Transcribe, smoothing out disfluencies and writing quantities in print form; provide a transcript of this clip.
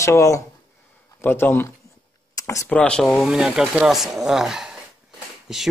Потом спрашивал у меня как раз еще.